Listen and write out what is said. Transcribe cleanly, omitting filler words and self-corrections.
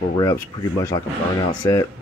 Reps, pretty much like a burnout set.